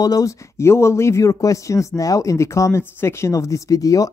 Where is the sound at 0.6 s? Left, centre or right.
Left.